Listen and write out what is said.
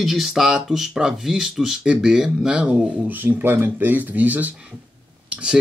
De status para vistos EB, né, os Employment Based Visas,